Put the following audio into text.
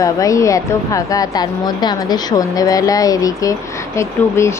বাবাই, এত ফাঁকা, তার মধ্যে আমাদের সন্ধেবেলা এদিকে একটু বৃষ্টি।